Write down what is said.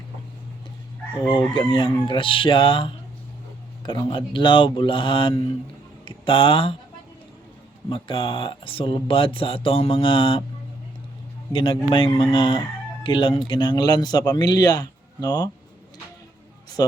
Og ang iyang grasya karong adlaw, bulahan kita makasulbad sa atong mga ginagmayng mga kinahanglan sa pamilya, no? So.